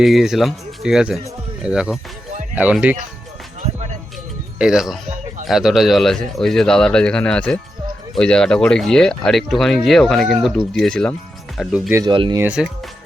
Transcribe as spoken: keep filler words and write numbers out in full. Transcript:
গিয়েছিলাম, ঠিক আছে। এই দেখো এখন ঠিক এই দেখো এতটা জল আছে। ওই যে দাদাটা যেখানে আছে ওই জায়গাটা করে গিয়ে আর একটুখানি গিয়ে ওখানে কিন্তু ডুব দিয়েছিলাম, আর ডুব দিয়ে জল নিয়ে এসে।